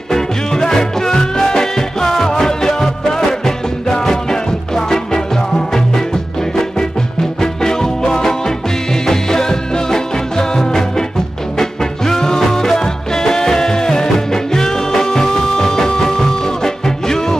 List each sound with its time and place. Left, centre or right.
0.1 s music: centre